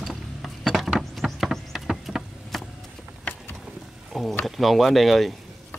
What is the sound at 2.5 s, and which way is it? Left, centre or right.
Vehicle, centre.